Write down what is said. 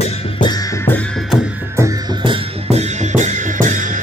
(no speech)